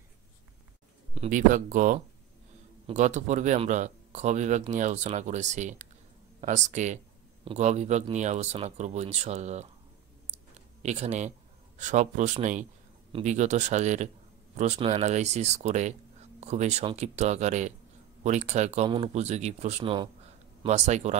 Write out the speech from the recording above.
বিভাগ গ। গত পর্বে আমরা খ বিভাগ নিয়ে আলোচনা করেছি, আজকে গ বিভাগ নিয়ে আলোচনা করব ইনশাআল্লাহ। এখানে সব প্রশ্নই বিগত সালের প্রশ্ন অ্যানালাইসিস করে খুবই সংক্ষিপ্ত আকারে পরীক্ষায় কমন উপযোগী প্রশ্ন বাছাই করা।